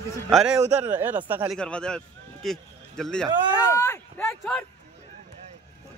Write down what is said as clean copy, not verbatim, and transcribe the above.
अरे उधर ए रास्ता खाली करवा दे कि जल्दी जा। छोड़।